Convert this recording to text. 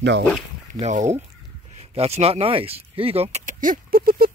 No, no, that's not nice. Here you go. Here. Boop, boop, boop.